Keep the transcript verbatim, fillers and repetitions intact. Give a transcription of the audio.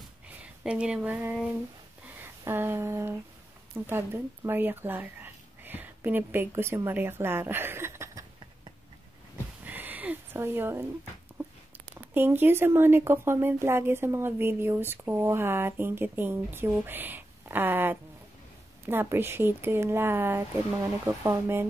Alam niyo naman, uh, ang tawag dun? Maria Clara. Pinipeg ko si Maria Clara. So, yun. Thank you sa mga nagko-comment lagi sa mga videos ko, ha. Thank you, thank you. At na-appreciate ko yun lahat. At mga nagko-comment.